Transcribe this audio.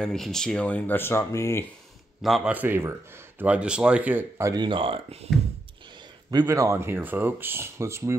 And concealing. That's not me. Not my favorite. Do I dislike it? I do not. Moving on here, folks. Let's move.